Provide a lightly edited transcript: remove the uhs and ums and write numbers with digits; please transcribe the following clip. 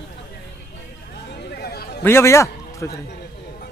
भैया भैया।